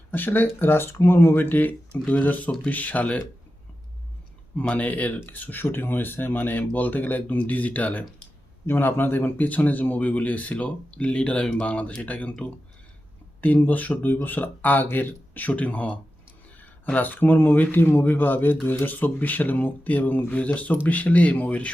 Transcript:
আসলে রাজকুমার মুভিটি 2024 সালে মানে এর কিছু শুটিং হয়েছে, মানে বলতে গেলে একদম ডিজিটালে। যেমন আপনারা দেখবেন পিছনে যে মুভিগুলি ছিল লিডার আমি বাংলাদেশ, এটা কিন্তু 3 বছর 2 বছর আগের শুটিং হওয়া। রাজকুমার মুভিটি মুভি পাবে 2024 সালে মুক্তি এবং 2024 সালে এই মুভির।